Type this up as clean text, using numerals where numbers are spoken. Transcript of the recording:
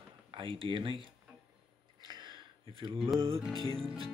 ADNE. If you're looking for